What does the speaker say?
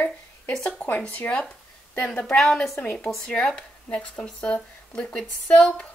It's the corn syrup. Then the brown is the maple syrup. Next comes the liquid soap.